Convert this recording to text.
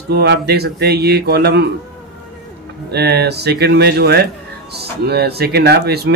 इसको आप देख सकते हैं, ये कॉलम सेकंड में जो है, सेकंड हाफ इसमें।